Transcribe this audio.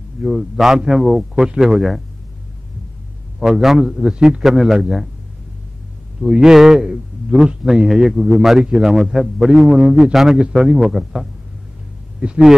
जो दांत हैं वो खोखले हो जाएं और गम्स रिसीड करने लग जाएं, तो ये दुरुस्त नहीं है, ये कोई बीमारी की अलामत है। बड़ी उम्र में भी अचानक इस तरह नहीं हुआ करता, इसलिए।